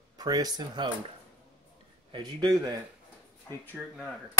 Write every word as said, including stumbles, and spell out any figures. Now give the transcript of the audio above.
Press and hold. As you do that, hit your igniter.